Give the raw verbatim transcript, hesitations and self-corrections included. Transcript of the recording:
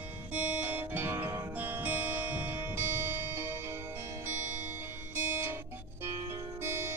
(no speech)